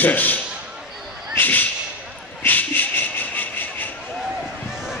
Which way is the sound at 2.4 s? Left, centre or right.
Left.